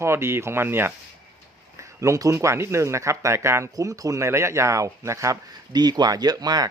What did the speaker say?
ข้อดีของมันเนี่ย ลงทุนกว่านิดนึงนะครับ แต่การคุ้มทุนในระยะยาวนะครับ ดีกว่าเยอะมาก